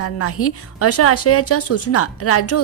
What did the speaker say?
नाही, अशा आशयाच्या सूचना राज्य.